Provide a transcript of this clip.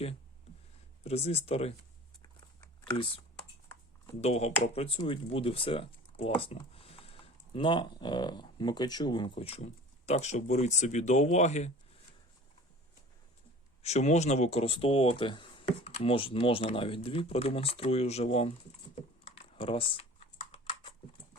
Резистори. Тобто довго пропрацюють, буде все класно. На вмикачу, вимикачу. Так що беріть собі до уваги, що можна використовувати, можна навіть дві, продемонструю вже вам. Раз.